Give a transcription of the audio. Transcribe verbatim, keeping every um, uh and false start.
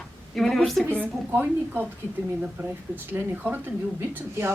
Има ли още Много са ви спокойни котките, ми направи впечатление. Хората ги обичат явно.